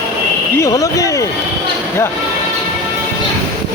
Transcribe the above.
কি হলো কি? হ্যাঁ।